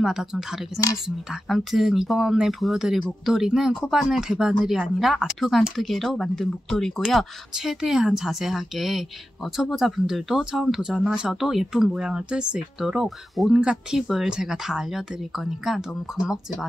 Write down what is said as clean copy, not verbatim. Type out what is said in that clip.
마다 좀 다르게 생겼습니다. 아무튼 이번에 보여드릴 목도리는 코바늘, 대바늘이 아니라 아프간 뜨개로 만든 목도리고요. 최대한 자세하게 초보자분들도 처음 도전하셔도 예쁜 모양을 뜰 수 있도록 온갖 팁을 제가 다 알려드릴 거니까 너무 겁먹지